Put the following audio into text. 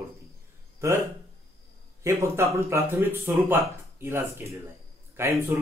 तर हे फक्त आपण प्राथमिक स्वरूपात इलाज केलेला आहे, कायमस्वरूपी.